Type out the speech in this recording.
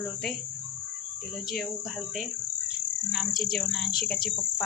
बोलवते, तिला जेवू घालते. मग आमचे जेवण, अंशिकाचे पप्पा.